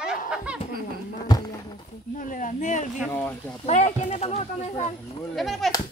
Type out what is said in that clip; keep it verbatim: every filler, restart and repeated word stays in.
No le da nervios. No, vaya, ¿quiénes vamos a comenzar? Pues.